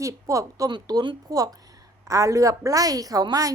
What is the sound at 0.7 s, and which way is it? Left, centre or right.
Speech, right.